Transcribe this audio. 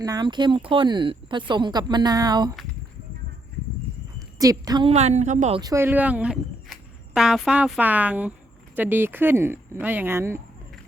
น้ำเข้มข้นผสมกับมะนาว จิบทั้งวันเขาบอกช่วยเรื่อง ตาฝ้าฟางจะดีขึ้นว่าอย่างนั้น